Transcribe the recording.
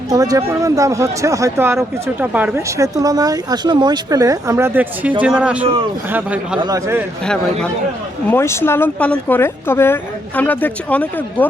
তবে যে পরিমাণ দাম হচ্ছে হয়তো আরও কিছুটা বাড়বে। সে তুলনায় আসলে মহিষ পেলে আমরা দেখছি যেনারা আসলে, হ্যাঁ ভাই ভালো, হ্যাঁ ভাই ভালো মহিষ লালন পালন করে। তবে আমরা দেখছি অনেকে গরু।